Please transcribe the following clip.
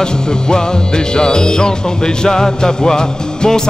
Je te vois déjà, j'entends déjà ta voix. Mon